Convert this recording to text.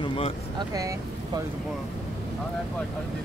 In a month. Okay. Call you tomorrow. I'll act like I did.